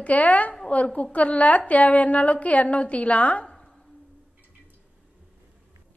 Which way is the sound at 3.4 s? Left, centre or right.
Centre.